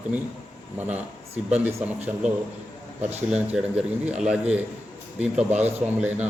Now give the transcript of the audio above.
మన సిబ్బంది సమక్షంలో పరిశీలన చేయడం జరిగింది. అలాగే దీంట్లో భాగస్వాములైన